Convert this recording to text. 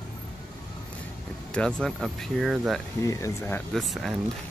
It doesn't appear that he is at this end.